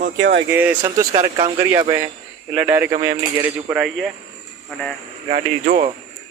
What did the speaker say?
કહેવાય કે સંતોષકારક કામ કરી આપે છે, એટલે ડાયરેક્ટ અમે એમની ગેરેજ ઉપર આવી ગયા અને ગાડી જુઓ.